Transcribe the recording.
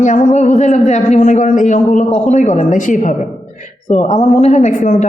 এমনভাবে বুঝাইলাম যে আপনি মনে করেন এই অঙ্কগুলো কখনোই করেন নাই সেইভাবে। সো আমার মনে হয় ম্যাক্সিমামটা।